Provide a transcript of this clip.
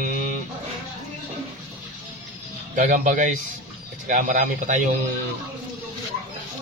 Gagamba guys. At saka marami pa tayong.